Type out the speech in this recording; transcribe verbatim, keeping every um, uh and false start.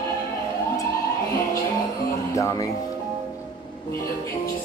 Dummy.